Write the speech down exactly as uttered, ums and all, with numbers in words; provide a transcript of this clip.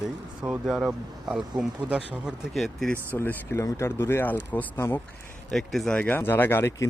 Saudi আরব আল কুনফুদা শহর থেকে তিরিশ চল্লিশ কিলোমিটার দূরে আলকোস নামক একটি জায়গা। যারা গাড়ি কিনতে।